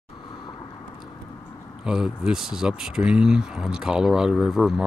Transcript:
This is upstream on the Colorado River.